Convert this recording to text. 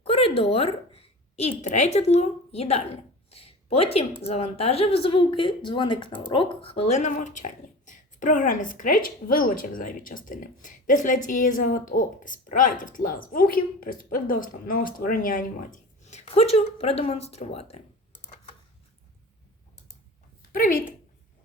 Коридор і третє тло — їдальня. Потім завантажив звуки, дзвоник на урок, хвилина мовчання. В програмі Scratch вилучив зайві частини. Після цієї заготовки спрайтів, тла, звуків приступив до основного створення анімацій. Хочу продемонструвати. Привіт!